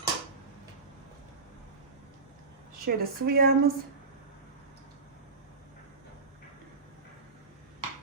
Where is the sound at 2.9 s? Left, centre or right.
Right.